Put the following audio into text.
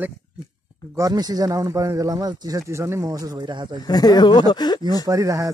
गर्मी सिजन आउनु पर्ने बेलामा चिसो चिसो नै महसुस भइरहेको छ, हिउँ परिरहेको।